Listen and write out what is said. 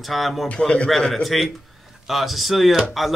Time. More importantly, we ran out of tape. Cecilia, I